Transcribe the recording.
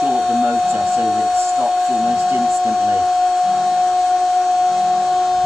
Short the motor so that it stops almost instantly.